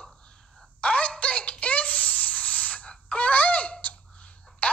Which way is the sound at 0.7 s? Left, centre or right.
Left.